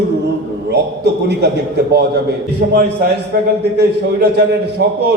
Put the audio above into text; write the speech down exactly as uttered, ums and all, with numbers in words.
রক্ত কণিকা দেখতে পাওয়া যাবে। এই সময় সায়েন্স ফ্যাকাল্টিতে স্বৈরাচারের সকল।